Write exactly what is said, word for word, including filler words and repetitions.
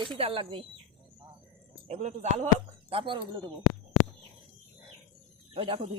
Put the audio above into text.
বেশি জাল লাগবে, এগুলো একটু জাল হোক, তারপর ওগুলো দেবো। ওই দেখো।